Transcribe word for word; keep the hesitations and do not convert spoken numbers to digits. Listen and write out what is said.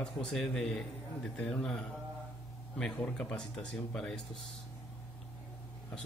José, de, de tener una mejor capacitación para estos.